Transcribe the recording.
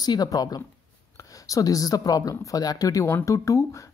See the problem. So this is the problem for the activity 1 to 2.